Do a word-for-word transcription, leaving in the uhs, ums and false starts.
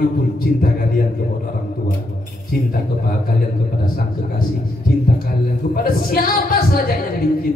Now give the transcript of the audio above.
Pun cinta kalian kepada orang tua, cinta kepada kalian kepada sang kekasih, cinta kalian kepada siapa saja yang dicintai.